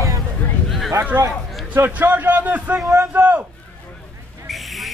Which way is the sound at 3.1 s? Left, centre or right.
Right.